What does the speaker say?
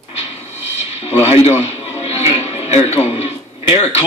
Hello, how you doing? Good. Eric Coleman. Eric.